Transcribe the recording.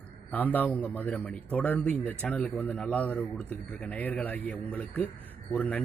நான் தான் உங்கள் மதுரமணி. தொடர்ந்து இந்த சேனலுக்கு வந்து நல்ல ஆதரவு கொடுத்துக்கிட்டு இருக்க நேயர்களாகிய உங்களுக்கு ஒரு நன்றி.